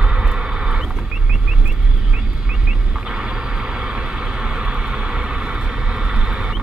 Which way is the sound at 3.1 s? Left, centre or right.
Centre.